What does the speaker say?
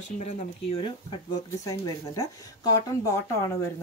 വരെ നമുക്ക് ഈ ഒരു cut work design വരുന്നുണ്ട്. കോട്ടൺ ബോട്ടം ആണ് വരുന്നത്.